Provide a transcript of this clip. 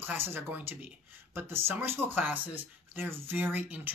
Classes are going to be. But the summer school classes, they're very